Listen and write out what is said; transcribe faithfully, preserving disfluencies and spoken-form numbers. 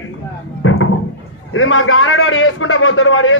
ఇది మా గానడు వాడు వేసుకుంటా పోతాడు వాడు.